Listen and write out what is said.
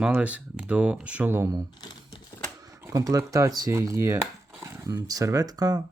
До шолому. В комплектації є серветка.